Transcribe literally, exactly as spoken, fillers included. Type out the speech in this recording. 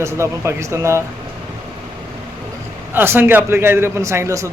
असतं तर आपण पाकिस्तानला असंख्य आपले काहीतरी आपण सांगितलं असतं.